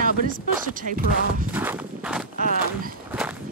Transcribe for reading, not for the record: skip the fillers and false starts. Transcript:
But it's supposed to taper off.